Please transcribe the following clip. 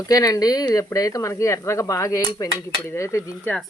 ఓకేనండి, ఇది ఎప్పుడైతే మనకి ఎర్రగా బాగా వేగిపోయింది, ఇప్పుడు ఇదైతే దించేస్తాం.